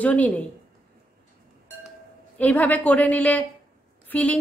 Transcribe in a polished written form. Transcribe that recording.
প্রয়োজনই নেই। এইভাবে করে নিলে ফিলিং।